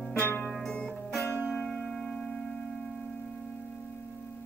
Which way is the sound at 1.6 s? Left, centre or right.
Centre.